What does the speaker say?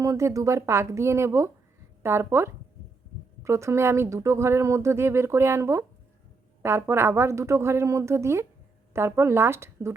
মধ্যে দুবার পাক দিয়ে নেব। তারপর প্রথমে আমি দুটো ঘরের মধ্য দিয়ে বের করে আনবো, তারপর আবার দুটো ঘরের মধ্য দিয়ে, তারপর লাস্ট দুটো।